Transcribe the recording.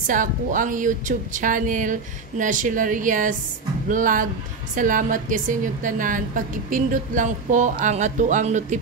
Sa ako ang YouTube channel na Sheila Rias Vlog. Salamat kay sa inyong tanan. Pakipindot lang po ang atuang.